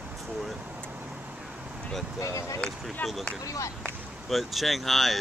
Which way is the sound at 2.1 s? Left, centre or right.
Left.